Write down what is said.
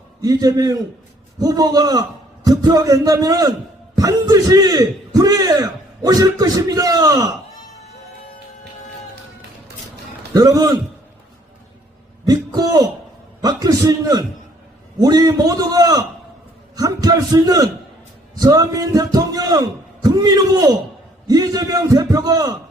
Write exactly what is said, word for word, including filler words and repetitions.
이재명 후보가 득표하게 된다면 반드시 구례에 오실 것입니다. 여러분, 믿고 맡길 수 있는, 우리 모두가 함께할 수 있는 서민 대통령 국민 후보 이재명 대표가.